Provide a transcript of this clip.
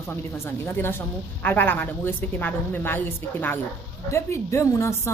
fanmi, devan zanmi. Rantre nan chanm ou, al pale a madanm ou, respekte madanm ou, men mari respekte mari w. Depi de moun ansanm.